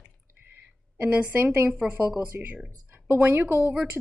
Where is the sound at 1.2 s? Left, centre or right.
Right.